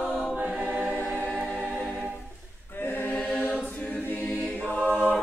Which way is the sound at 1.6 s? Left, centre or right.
Right.